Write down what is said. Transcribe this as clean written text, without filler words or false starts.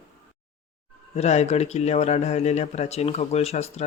रायगड किल्ल्यावर आढळलेल्या प्राचीन खगोलशास्त्रात.